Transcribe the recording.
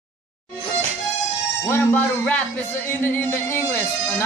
What about to rap is in the English.